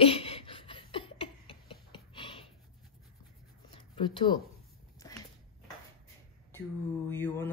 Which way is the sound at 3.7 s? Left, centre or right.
Centre.